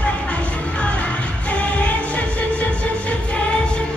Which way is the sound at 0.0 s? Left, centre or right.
Left.